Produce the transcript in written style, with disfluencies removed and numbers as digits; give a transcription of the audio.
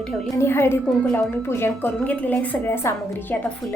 ठेवली आणि हळदी कुंकू लावून मी पूजन करून घेतलेलं आहे सगळ्या सामग्रीची. आता फुलं.